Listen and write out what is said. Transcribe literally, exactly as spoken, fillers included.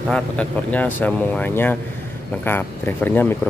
Protektornya semuanya lengkap, drivernya micro.